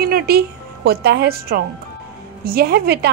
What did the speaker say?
Immunity होता है strong. यह विटामिन।